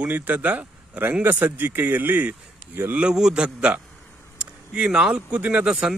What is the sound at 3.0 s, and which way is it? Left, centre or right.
A man's voice, centre.